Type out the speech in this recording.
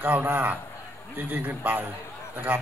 ก้าวหน้า ยิ่งๆขึ้นไปนะครับ